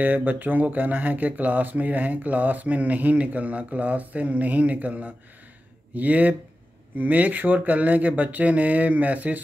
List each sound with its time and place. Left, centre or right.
0.0 s speech: right